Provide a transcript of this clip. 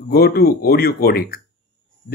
Go to audio codec.